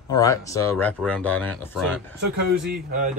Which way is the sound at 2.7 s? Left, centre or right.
Right.